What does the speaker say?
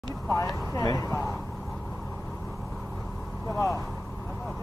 没。对吧？